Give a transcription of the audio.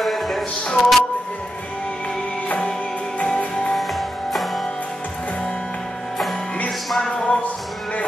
Sobre mí. Mis manos.